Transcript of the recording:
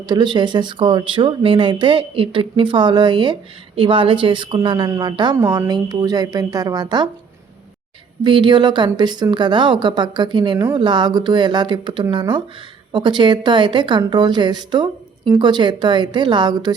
చేసేసుకోవచ్చు. నేనైతే ఈ ట్రిక్ని ఫాలో అయ్యి ఇవాళ చేసుకున్నాను అనమాట. మార్నింగ్ పూజ అయిపోయిన తర్వాత వీడియోలో కనిపిస్తుంది కదా, ఒక పక్కకి నేను లాగుతూ ఎలా తిప్పుతున్నానో, ఒక చేత్తో అయితే కంట్రోల్ చేస్తూ ఇంకో చేత్తో అయితే లాగుతూ.